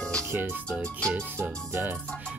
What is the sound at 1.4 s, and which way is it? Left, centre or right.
Speech, right.